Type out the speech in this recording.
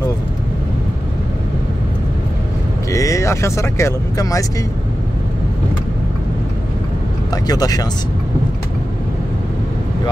Novo. Porque a chance era aquela, nunca mais que... Tá aqui outra chance. Eu